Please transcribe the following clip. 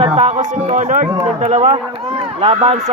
Tacos and Colored, yung dalawa. Laban sa